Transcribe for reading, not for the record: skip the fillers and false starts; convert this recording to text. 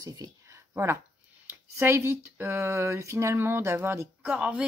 C'est fait. Voilà. Ça évite finalement d'avoir des corvées.